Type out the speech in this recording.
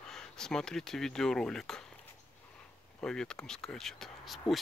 Смотрите видеоролик. По веткам скачет. Спустим.